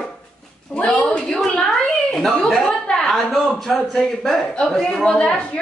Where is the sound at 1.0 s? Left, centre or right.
Centre.